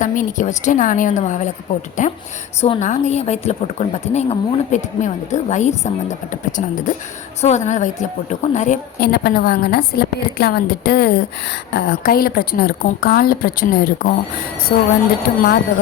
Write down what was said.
தம்பி நிற்க வச்சுட்டு நானே வந்து மாவிளக்கு போட்டுட்டேன். ஸோ நாங்கள் ஏன் வயிற்றுல போட்டுக்கோன்னு பார்த்தீங்கன்னா, எங்கள் 3 பேர்த்துக்குமே வந்துட்டு வயிறு சம்மந்தப்பட்ட பிரச்சனை வந்தது. ஸோ அதனால் வயிற்றுல போட்டுக்கோம். நிறைய என்ன பண்ணுவாங்கன்னா, சில பேருக்குலாம் வந்துட்டு கையில் பிரச்சனை இருக்கும், காலில் பிரச்சனை இருக்கும். ஸோ வந்துட்டு மார்பக